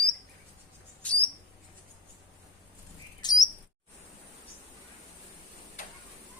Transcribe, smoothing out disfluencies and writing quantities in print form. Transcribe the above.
(no speech)